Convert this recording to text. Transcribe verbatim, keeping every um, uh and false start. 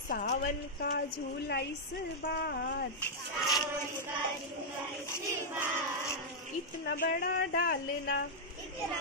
सावन का झूला इस बार, सावन का झूला इस बार, इतना बड़ा डालना। इतना।